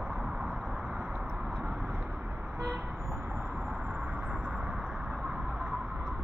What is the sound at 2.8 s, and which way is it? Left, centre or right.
Vehicle, centre.